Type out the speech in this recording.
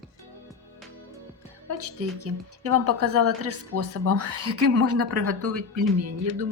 Бачите, які? Я вам показала три способи, яким можна приготувати пельмені. Я думаю,